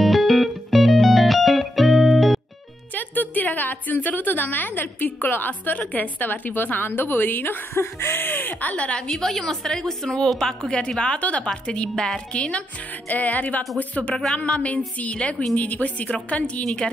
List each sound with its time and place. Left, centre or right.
0.0 s music: centre
2.9 s a woman's voice: left
9.1 s a woman's voice: centre; by 14.1 s left
14.1 s a woman's voice: centre
15.0 s a woman's voice: left
16.6 s a woman's voice: centre